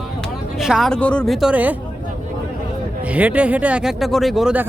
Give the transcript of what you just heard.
ষাঁড় গরুর ভিতরে হেঁটে হেঁটে এক একটা করে গরু দেখা।